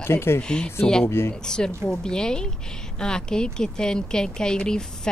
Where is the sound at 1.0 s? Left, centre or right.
Left.